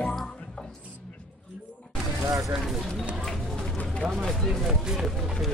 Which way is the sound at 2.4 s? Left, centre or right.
Centre.